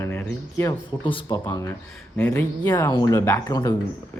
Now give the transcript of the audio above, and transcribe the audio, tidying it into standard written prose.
நிறைய ஃபோட்டோஸ் பார்ப்பாங்க, நிறைய அவங்களோட பேக்ரவுண்டை.